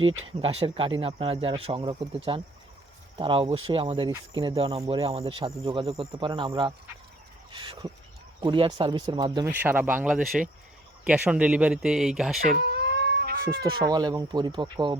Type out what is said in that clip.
ঘাসের কাটিং আপনারা যারা সংগ্রহ করতে চান তারা অবশ্যই আমাদের স্ক্রিনে দেওয়া নম্বরে আমাদের সাথে যোগাযোগ করতে পারেন। আমরা কুরিয়ার সার্ভিসের মাধ্যমে সারা বাংলাদেশে ক্যাশ অন ডেলিভারিতে এই ঘাসের সুস্থ সবল এবং পরিপক্ক।